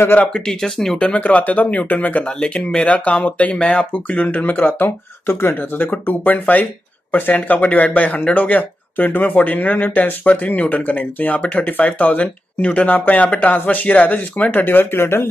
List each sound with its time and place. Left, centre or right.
0.3 s speech: centre
0.9 s speech: left
2.2 s speech: centre; by 14.6 s left
14.6 s speech: left